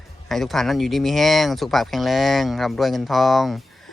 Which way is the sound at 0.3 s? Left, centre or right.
Centre.